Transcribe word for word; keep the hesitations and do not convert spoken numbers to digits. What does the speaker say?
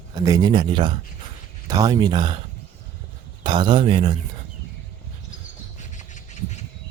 내년이 아니라 다음이나 다다음에는.